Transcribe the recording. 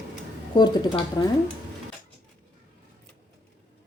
கோர்த்துட்டு காட்டுறேன்.